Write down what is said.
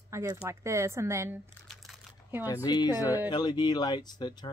I guess like this, and then he wants to And these are put LED lights that turn.